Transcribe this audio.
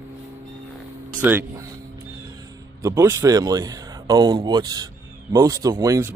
See, the Bush family owned what's most of Waynesboro.